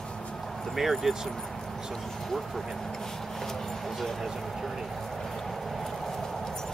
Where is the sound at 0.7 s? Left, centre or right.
Centre.